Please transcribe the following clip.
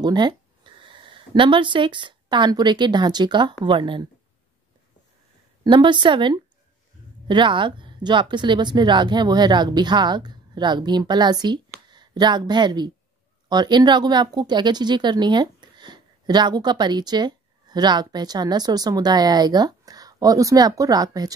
गुण है। नंबर 6, तानपुरे के ढांचे का वर्णन। नंबर 7, राग। जो आपके सिलेबस में राग है वो है राग बिहाग, राग भीम पलासी, राग भैरवी। और इन रागों में आपको क्या क्या चीजें करनी है, रागों का परिचय, राग पहचानना, स्वर समुदाय आएगा और उसमें आपको राग पहचान।